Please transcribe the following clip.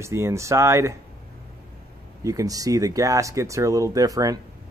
The inside, you can see the gaskets are a little different.